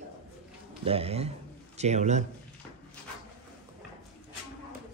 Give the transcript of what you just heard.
Để trèo lên.